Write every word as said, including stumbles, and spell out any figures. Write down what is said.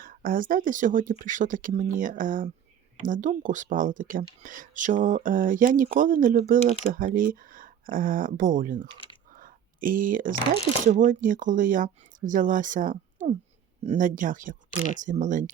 А знаєте, сьогодні прийшло таке мені е, на думку, спало таке, що е, я ніколи не любила взагалі е, боулінг. І знаєте, сьогодні, коли я взялася, ну, на днях я купила цей маленький.